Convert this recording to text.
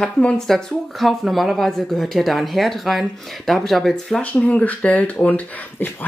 Hatten wir uns dazu gekauft. Normalerweise gehört ja da ein Herd rein. Da habe ich aber jetzt Flaschen hingestellt und ich brauche